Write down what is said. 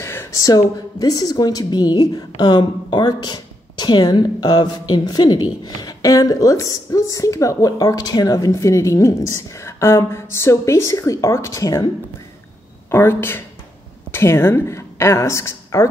So this is going to be arctan of infinity. And let's think about what arctan of infinity means. So basically arctan